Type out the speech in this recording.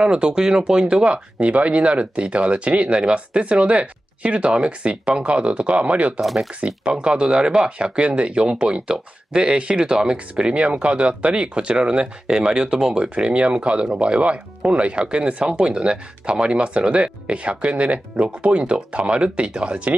の独自のポイントが2倍になるっていった形になります。ですので、ヒルトンアメックス一般カードとか、マリオットアメックス一般カードであれば100円で4ポイント。で、ヒルトンアメックスプレミアムカードだったり、こちらのね、マリオットボンボイプレミアムカードの場合は、本来100円で3ポイントね、貯まりますので、100円でね、6ポイント貯まるっていった形に。